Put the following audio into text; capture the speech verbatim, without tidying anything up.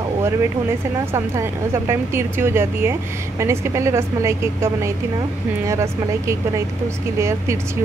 Overweight होने से ना समटाइम तिरछी हो जाती है। मैंने इसके पहले रसमलाई केक का बनाई थी ना, रसमलाई केक बनाई थी तो उसकी लेयर तिरछी।